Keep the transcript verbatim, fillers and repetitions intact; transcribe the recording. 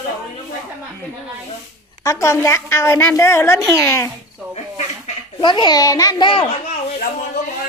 เอากองยะเอาไอ้นั่นเด้อรถแห่ รถแห่นั่นเด้อ เรามองก็พอ